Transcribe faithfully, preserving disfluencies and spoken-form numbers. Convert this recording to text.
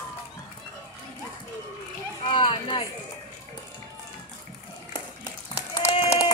Ah, nice.